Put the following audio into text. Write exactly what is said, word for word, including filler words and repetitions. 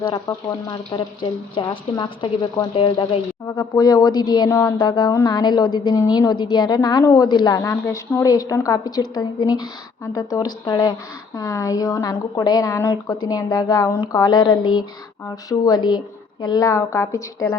ಅವರಪ್ಪ ಫೋನ್ ಮಾಡ್ತಾರೆ, ಜಲ್ ಜಾಸ್ತಿ ಮಾರ್ಕ್ಸ್ ತೆಗಿಬೇಕು ಅಂತ ಹೇಳಿದಾಗ. ಅವಾಗ ಪೂಜೆ ಓದಿದೆಯೇನೋ ಅಂದಾಗ ಅವ್ನು ನಾನೆಲ್ಲಿ ಓದಿದ್ದೀನಿ, ನೀನು ಓದಿದ್ದೀಯಾ ಅಂದರೆ ನಾನು ಓದಿಲ್ಲ, ನಾನು ಎಷ್ಟು ನೋಡಿ ಎಷ್ಟೊಂದು ಕಾಪಿ ಚೀಟಿ ತಂದಿದ್ದೀನಿ ಅಂತ ತೋರಿಸ್ತಾಳೆ. ಅಯ್ಯೋ ನನಗೂ ಕೊಡೆ, ನಾನು ಇಟ್ಕೋತೀನಿ ಅಂದಾಗ ಅವ್ನ ಕಾಲರಲ್ಲಿ, ಶೂವಲ್ಲಿ ಎಲ್ಲ ಕಾಪಿ ಚೀಟೆಲ್ಲ.